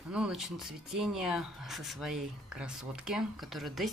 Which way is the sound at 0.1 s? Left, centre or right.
Centre.